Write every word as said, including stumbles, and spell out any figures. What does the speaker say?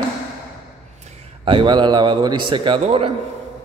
Ahí va la lavadora y secadora.